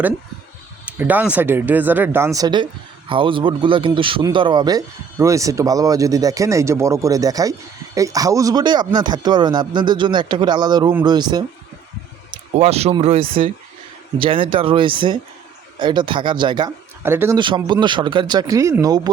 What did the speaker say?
ডান সাইডে, ড্রেজারের ডান সাইডে হাউস বোটগুলো কিন্তু সুন্দরভাবে রয়েছে। একটু ভালোভাবে যদি দেখেন, এই যে বড় করে দেখাই, এই হাউস বোটে আপনারা থাকতে পারবেন। আপনাদের জন্য একটা করে আলাদা রুম রয়েছে, ওয়াশরুম রয়েছে, জেনারেটর রয়েছে, এটা থাকার জায়গা। আর এটা কিন্তু সম্পূর্ণ সরকারি চাকরি, নৌ।